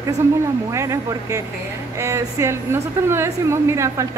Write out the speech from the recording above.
Que somos las mujeres, porque si nosotros no decimos, mira, falta